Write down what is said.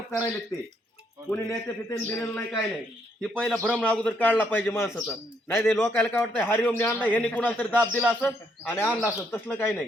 करायला ते कोणी नेते फिते दिलेलं नाही, काय नाही. हे पहिला भ्रम अगोदर काढला पाहिजे माणसाचा. नाही ते लोकायला काय वाटतंय, हरिओमने आणला, ह्यांनी कुणाला तरी दाब दिला असेल आणि आणला असेल, तसलं काही नाही.